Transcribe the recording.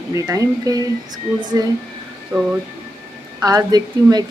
अपने टाइम पे स्कूल से। तो आज देखती हूँ मैं।